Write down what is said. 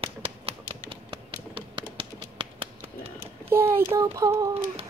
Yay, go Paul!